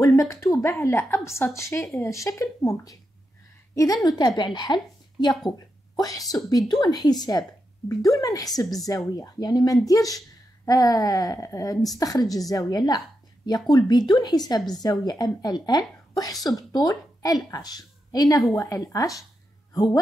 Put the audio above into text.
والمكتوبة على أبسط شكل ممكن. إذا نتابع الحل. يقول أحسب بدون حساب، بدون ما نحسب الزاوية، يعني ما نديرش نستخرج الزاوية، لا، يقول بدون حساب الزاوية MLN أحسب طول LH. أين هو LH؟ هو.